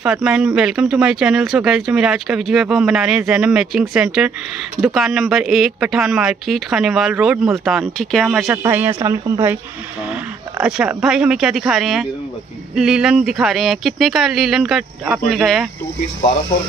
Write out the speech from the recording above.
Fatima and welcome to my channel. So guys, जो मेरा आज का वीडियो है वो हम बना रहे हैं ज़ैनब मैचिंग सेंटर, दुकान number 1, Pathan market, Khanewal road, Multan. ठीक है, हमारे साथ भाई हैं। अस्सलाम वालेकुम भाई। अच्छा भाई, हमें क्या दिखा रहे हैं? लीलन दिखा रहे हैं। कितने का लीलन का आपने लगाया है? 2 पीस 1200।